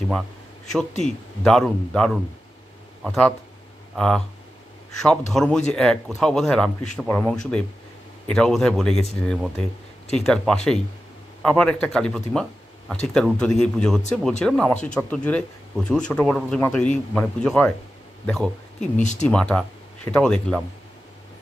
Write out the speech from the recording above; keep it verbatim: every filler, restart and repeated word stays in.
প্রতিমা সত্যি দারুণ দারুণ। অর্থাৎ সব ধর্মই যে এক, কোথাও বোধহয় রামকৃষ্ণ পরমহংসদেব এটাও বোধহয় বলে গেছিলেন এর মধ্যে। ঠিক তার পাশেই আবার একটা কালী প্রতিমা, আর ঠিক তার উল্টো দিকেই পুজো হচ্ছে। বলছিলাম না, আবাসিক চত্বর জুড়ে প্রচুর ছোটো বড় প্রতিমা তৈরি, মানে পুজো হয়। দেখো কি মিষ্টি মাটা, সেটাও দেখলাম।